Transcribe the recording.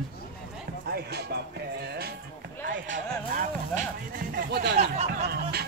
I have a pen. I have an apple.